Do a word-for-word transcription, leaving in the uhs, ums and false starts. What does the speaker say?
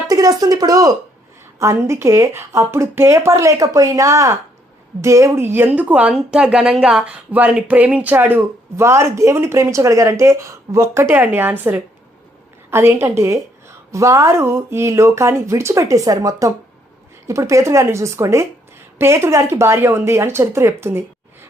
జ్ఞప్తికి తెస్తుంది ఇప్పుడు. అందుకే అప్పుడు పేపర్ లేకపోయినా దేవుడు ఎందుకు అంత ఘనంగా వారిని ప్రేమించాడు, వారు దేవుని ప్రేమించగలిగారంటే ఒక్కటే అండి ఆన్సర్. అదేంటంటే వారు ఈ లోకాన్ని విడిచిపెట్టేశారు మొత్తం. ఇప్పుడు పేతురు గారిని చూసుకోండి. పేతురు గారికి భార్య ఉంది అని చరిత్ర చెప్తుంది.